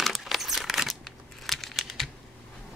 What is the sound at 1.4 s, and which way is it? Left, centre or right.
Crumpling, centre.